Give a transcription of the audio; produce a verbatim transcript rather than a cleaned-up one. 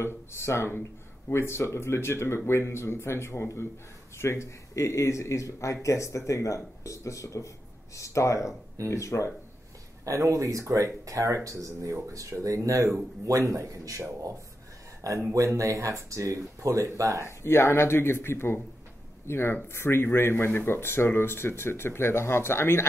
Sound with sort of legitimate winds and French horns and strings, it is, is I guess, the thing that the sort of style Mm. is right. And all these great characters in the orchestra, they know when they can show off and when they have to pull it back. Yeah, and I do give people, you know, free rein when they've got solos to, to, to play their hearts out. I mean,